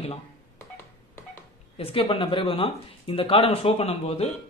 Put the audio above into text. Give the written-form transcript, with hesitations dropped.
Escape பண்ண பிறகு பார்த்தீங்கன்னா இந்த கார்டை நம்ம ஷோ பண்ணும்போது.